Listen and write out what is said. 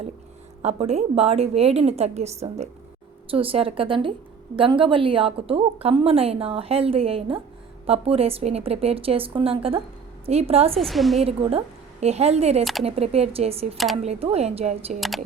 అప్పుడే బాడీ వేడిని తగ్గిస్తుంది. చూశారు కదండి, గంగవల్లి ఆకుతో కమ్మనైన హెల్దీ అయిన పప్పు రెసిపీని ప్రిపేర్ చేసుకున్నాం కదా. ఈ ప్రాసెస్లో మీరు కూడా ఈ హెల్దీ రెసిపీని ప్రిపేర్ చేసి ఫ్యామిలీతో ఎంజాయ్ చేయండి.